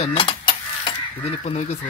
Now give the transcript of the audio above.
തന്നെ ഇതിലിപ്പോൾ നിങ്ങൾക്ക്.